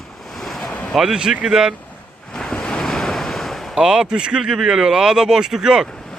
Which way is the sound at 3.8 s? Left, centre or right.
Right.